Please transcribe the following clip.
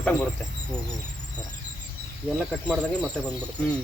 ಬರುತ್ತೆ. ಹ್ಞೂ ಹ್ಞೂ ಎಲ್ಲ ಕಟ್ ಮಾಡ್ದಂಗೆ ಮತ್ತೆ ಬಂದ್ಬಿಡುತ್ತೆ.